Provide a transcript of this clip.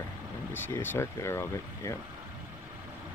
You see the circular of it, yep.